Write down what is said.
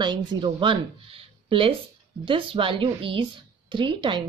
901 plus this value is 3 times.